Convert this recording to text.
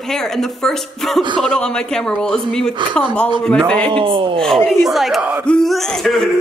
Hair, and the first photo on my camera roll is me with cum all over my face. And he's like, Dude.